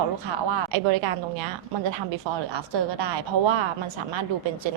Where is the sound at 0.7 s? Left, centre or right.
Right.